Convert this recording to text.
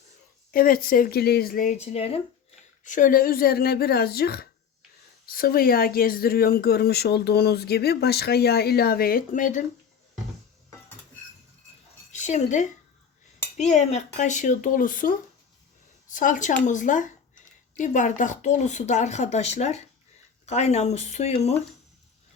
Evet sevgili izleyicilerim, şöyle üzerine birazcık sıvı yağ gezdiriyorum görmüş olduğunuz gibi. Başka yağ ilave etmedim. Şimdi bir yemek kaşığı dolusu salçamızla bir bardak dolusu da arkadaşlar kaynamış suyumu.